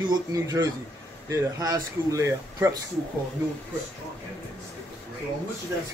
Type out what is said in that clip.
Newark, New Jersey. There's a high school there, prep school called Newark Prep. So I went to that.